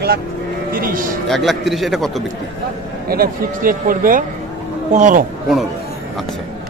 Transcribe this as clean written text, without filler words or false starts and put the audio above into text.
1,30,000। 1,30,000। এটা কত বিক্রি? এটা ফিক্সড রেট পড়বে 15। 15। আচ্ছা।